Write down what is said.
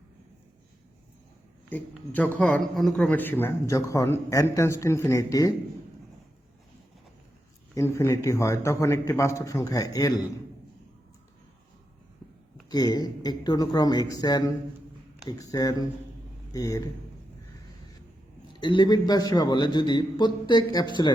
যখন অনুক্রমের সীমা যখন N tends to infinity হয়, তখন একটি বাস্তব সংখ্যা এল কে একটি অনুক্রম x N x N এর লিমিট বা সীমা বলে, যদি প্রত্যেক এপসিলন।